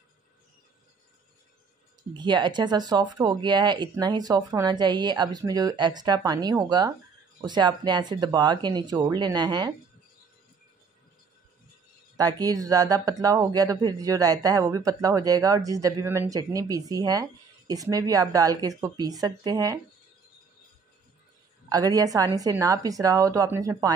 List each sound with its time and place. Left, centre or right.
2.1 s speech: centre
12.2 s speech: centre
21.6 s speech: centre